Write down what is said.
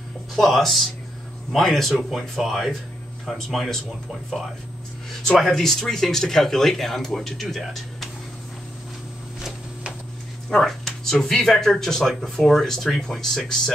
Plus minus 0.5 times minus 1.5. So I have these three things to calculate, and I'm going to do that. All right, so V vector, just like before, is 3.67.